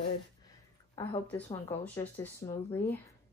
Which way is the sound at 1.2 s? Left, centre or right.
Centre.